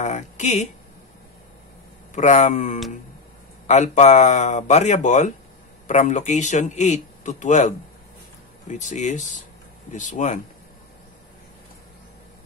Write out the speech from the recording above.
Key from alpha variable from location 8 to 12, which is this one.